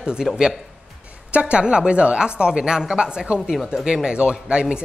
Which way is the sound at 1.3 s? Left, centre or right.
Right.